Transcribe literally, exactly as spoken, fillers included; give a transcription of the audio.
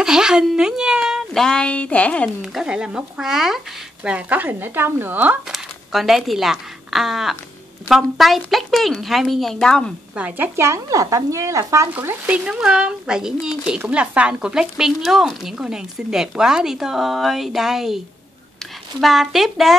Thẻ hình nữa nha. Đây, thẻ hình có thể là móc khóa và có hình ở trong nữa. Còn đây thì là à, vòng tay Blackpink hai mươi ngàn đồng. Và chắc chắn là Tâm Như là fan của Blackpink đúng không? Và dĩ nhiên chị cũng là fan của Blackpink luôn. Những cô nàng xinh đẹp quá đi thôi. Đây. Và tiếp đến.